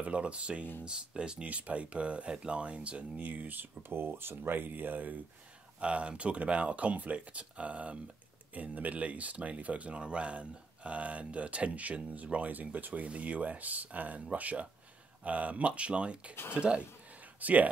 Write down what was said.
A lot of the scenes, there's newspaper headlines and news reports and radio talking about a conflict in the Middle East, mainly focusing on Iran, and tensions rising between the US and Russia, much like today. So yeah,